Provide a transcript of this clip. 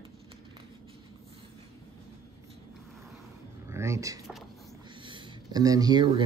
All right. And then here we're going